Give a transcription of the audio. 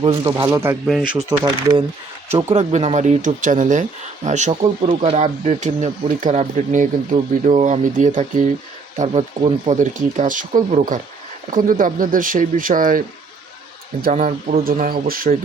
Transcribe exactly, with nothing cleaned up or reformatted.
পর্যন্ত ভালো থাকবেন, সুস্থ থাকবেন, চোখ রাখবেন আমার ইউটিউব চ্যানেলে। সকল প্রকার আপডেট, পরীক্ষার আপডেট নিয়ে কিন্তু ভিডিও আমি দিয়ে থাকি। তারপর কোন পদের কী কাজ, সকল প্রকার। এখন যদি আপনাদের সেই বিষয়ে জানার প্রয়োজন হয়, অবশ্যই।